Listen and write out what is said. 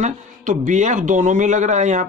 तो BF दोनों में लग रहा है यहाँ।